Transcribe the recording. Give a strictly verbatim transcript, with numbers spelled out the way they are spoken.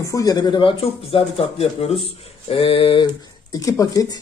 Fulya ile beraber çok güzel bir tatlı yapıyoruz. Ee, iki paket.